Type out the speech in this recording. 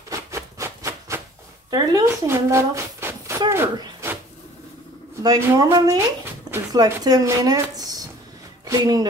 They're losing a lot of fur. Like normally, it's like 10 minutes cleaning.